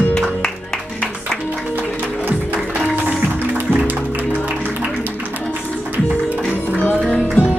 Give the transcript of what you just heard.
With a mother.